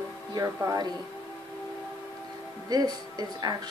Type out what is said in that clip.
Your body. This is actually